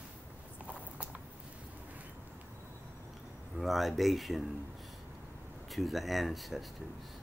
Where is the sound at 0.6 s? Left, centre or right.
Right.